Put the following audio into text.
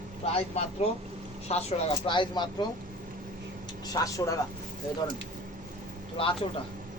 Price মাত্র 700 টাকা, price মাত্র 700 টাকা। এই ধরেন তো আঁচলটা।